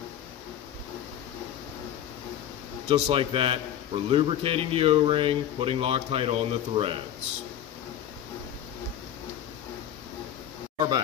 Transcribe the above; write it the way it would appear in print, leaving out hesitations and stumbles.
Just like that, we're lubricating the O-ring, putting Loctite on the threads.